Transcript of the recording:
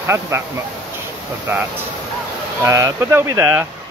Had that much of that. But they'll be there.